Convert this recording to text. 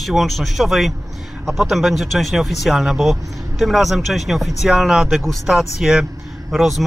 Łącznościowej, a potem będzie część nieoficjalna, bo tym razem część nieoficjalna, degustacje, rozmowy.